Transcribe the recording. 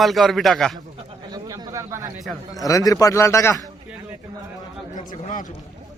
मालकावर बी टाका, रणधीर पाटलाला टाका.